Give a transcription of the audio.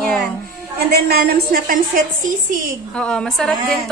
Yan. And then Manam's na pansit sisig. Oo, masarap din.